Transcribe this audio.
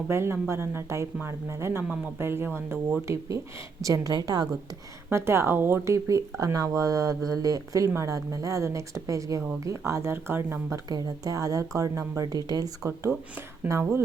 Mobile ನಂಬರನ್ನು type ಮಾಡಿದ್ಮೇಲೆ ನಮ್ಮ ಮೊಬೈಲ್ಗೆ ಒಂದು OTP generate ಆಗುತ್ತೆ. ಮತ್ತು ಆ OTP ನಾವು ಅದರಲ್ಲಿ ಫಿಲ್ ಮಾಡಾದಮೇಲೆ ಅದು ನೆಕ್ಸ್ಟ್ ಪೇಜ್ಗೆ ಹೋಗಿ ಆಧಾರ್ ಕಾರ್ಡ್ ನಂಬರ್ ಕೇಳುತ್ತೆ. ಆಧಾರ್ card number details ಕೊಟ್ಟು ನಾವು.